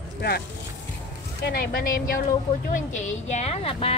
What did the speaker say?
Rồi. Cây này bên em giao lưu cô chú anh chị giá là.